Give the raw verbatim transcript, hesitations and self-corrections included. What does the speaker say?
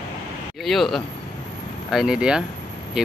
Yuk yuk. Nah, ini dia.